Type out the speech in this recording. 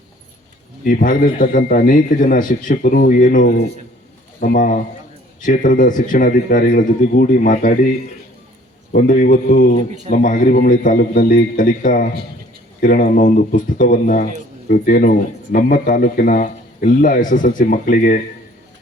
ಈ ಭಾಗದಲ್ಲಿರ್ತಕ್ಕಂಥ ಅನೇಕ ಜನ ಶಿಕ್ಷಕರು ಏನು ನಮ್ಮ ಕ್ಷೇತ್ರದ ಶಿಕ್ಷಣಾಧಿಕಾರಿಗಳ ಜೊತೆಗೂಡಿ ಮಾತಾಡಿ ಒಂದು ಇವತ್ತು ನಮ್ಮ ಹಗರಿಬೊಮ್ಮನಹಳ್ಳಿ ತಾಲೂಕಿನಲ್ಲಿ ಕಲಿಕಾ ಕಿರಣ ಅನ್ನೋ ಒಂದು ಪುಸ್ತಕವನ್ನು ಇವತ್ತೇನು ನಮ್ಮ ತಾಲೂಕಿನ ಎಲ್ಲ SSLC ಮಕ್ಕಳಿಗೆ.